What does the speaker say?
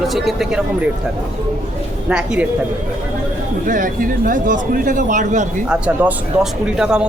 সেক্ষেত্রে কীরকম রেট থাকবে, না একই রেট থাকবে? ওটা একই রেট নয়, 10-20 টাকা বাড়বে আর কি। আচ্ছা, 10-20 টাকা।